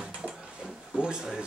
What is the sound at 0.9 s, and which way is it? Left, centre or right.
Speech, centre.